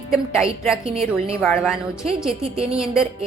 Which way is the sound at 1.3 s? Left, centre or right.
Centre.